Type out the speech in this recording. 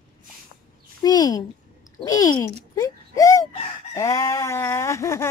Me. Me. Ah.